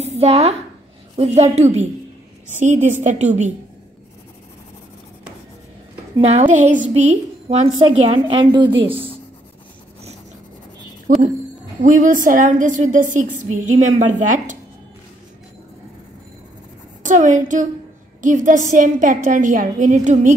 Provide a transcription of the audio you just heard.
With the 2B. See, this is the 2B. Now the HB once again and do this. We will surround this with the 6B. Remember that. So we need to give the same pattern here. We need to mix.